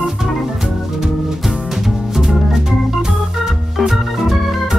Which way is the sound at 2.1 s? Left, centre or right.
Centre.